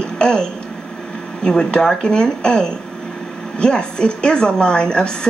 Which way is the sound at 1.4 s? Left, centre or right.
Centre.